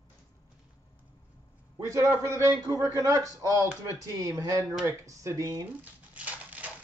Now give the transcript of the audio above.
We start off for the Vancouver Canucks Ultimate Team, Henrik Sedin.